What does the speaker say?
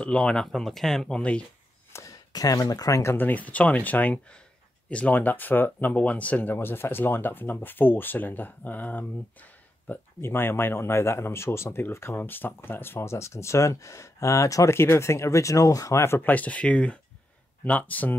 Line up on the cam and the crank underneath the timing chain is lined up for number 1 cylinder, whereas in fact it's lined up for number 4 cylinder. But you may or may not know that, and I'm sure some people have come unstuck with that as far as that's concerned. Try to keep everything original. I have replaced a few nuts and